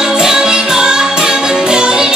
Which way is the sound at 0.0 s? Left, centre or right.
Centre.